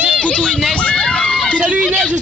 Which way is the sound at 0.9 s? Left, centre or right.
Centre.